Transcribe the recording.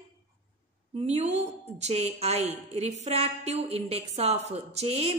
Mu Ji, refractive index of J.